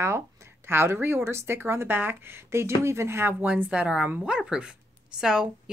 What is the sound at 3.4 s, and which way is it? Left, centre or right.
A woman's voice, right.